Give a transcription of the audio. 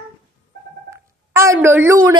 Anno Luna.